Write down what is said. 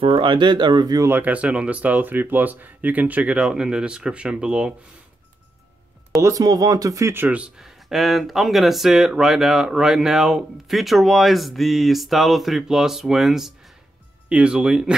I did a review, like I said, on the Stylo 3 Plus. You can check it out in the description below. So let's move on to features. And I'm gonna say it right now, feature-wise, the Stylo 3 Plus wins easily.